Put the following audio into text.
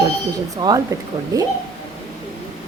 Notifications all పెట్టుకోండి.